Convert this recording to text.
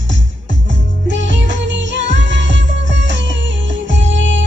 దేవుని ఆలయముగా.